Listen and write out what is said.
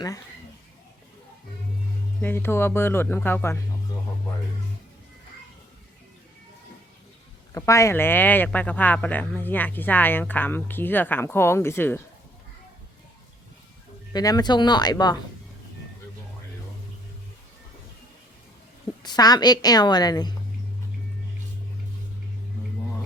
นะ เดี๋ยวสิโทรเอาเบอร์รถนำเขาก่อน เอาเขาไป ก็ไปหั้นแหละ อยากไปก็พาไปแหละ มันสิยากขี้ซ่าหยัง ขามขี่เฮือขามคลองซื่อๆ เป็นไง มันส่งน้อยบ่ 3XL อะไรนี่